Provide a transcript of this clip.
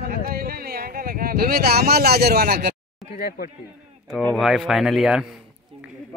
तुम्ही तर आम्हाला लाजरवाना कर। तो भाई फाइनली यार।